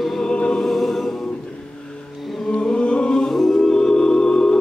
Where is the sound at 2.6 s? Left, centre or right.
Left.